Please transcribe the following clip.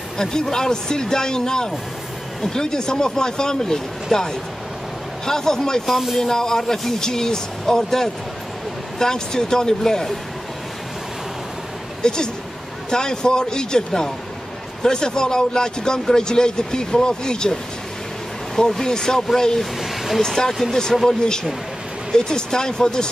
And people are still dying now, including some of my family died. Half of my family now are refugees or dead, thanks to Tony Blair. It is time for Egypt now. First of all, I would like to congratulate the people of Egypt for being so brave and starting this revolution. It is time for this.